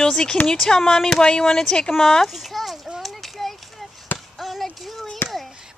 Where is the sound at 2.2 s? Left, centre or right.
Centre.